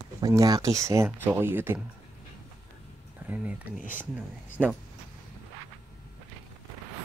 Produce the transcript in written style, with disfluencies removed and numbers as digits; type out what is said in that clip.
Manyakis, ayan. So, kuyutin. Ayan ito ni Snow. Snow.